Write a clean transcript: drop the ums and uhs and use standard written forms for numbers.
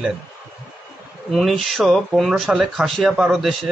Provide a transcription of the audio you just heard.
1915 সালে খাসিয়া পারো।